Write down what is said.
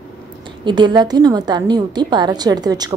இது எல்லாத்தையும் நம்ம தண்ணி ஊற்றி இப்போ அரைச்சி எடுத்து வச்சுக்க.